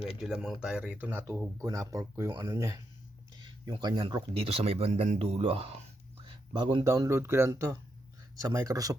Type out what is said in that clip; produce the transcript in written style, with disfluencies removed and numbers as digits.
Medyo lamang tayo rito, natuhog ko, napork ko yung ano niya. Yung kanyang rook dito sa may bandang dulo. Bagong download ko lang to sa Microsoft.